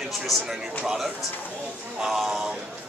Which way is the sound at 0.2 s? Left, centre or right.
Centre.